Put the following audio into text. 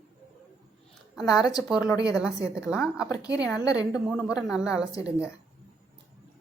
அந்த அரைச்ச பொருளோடய இதெல்லாம் சேர்த்துக்கலாம். அப்புறம் கீரையை நல்லா 2-3 முறை நல்லா அலசிடுங்க.